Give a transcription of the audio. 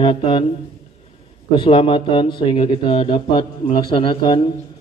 Kesehatan, keselamatan sehingga kita dapat melaksanakan.